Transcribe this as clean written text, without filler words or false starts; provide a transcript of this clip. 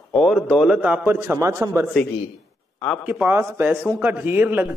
और दौलत आप पर छमाछम बरसेगी। आपके पास पैसों का ढेर लग।